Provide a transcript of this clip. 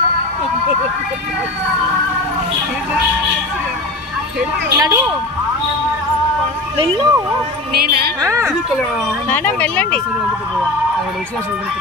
నడు వెళ్ళు. నేనా? మేడం వెళ్ళండి. அதோட விசேஷம்.